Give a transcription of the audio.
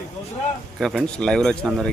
Okay friends, లైవ్లో వచ్చిన అందరికీ.